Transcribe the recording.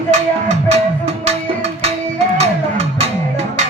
பேசும் குயில் கிளிகளெல்லாம்.